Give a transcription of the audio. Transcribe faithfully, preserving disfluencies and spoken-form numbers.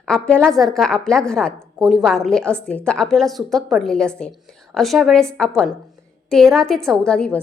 आपल्याला जर का आपल्या घरात कोणी वारले असतील तर आपल्याला सुतक पडलेले असते. अशा वेळेस आपण तेरा ते चौदा दिवस.